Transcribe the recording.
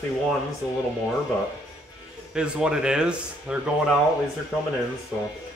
Ones a little more, but is what it is. They're going out, these are coming in, so.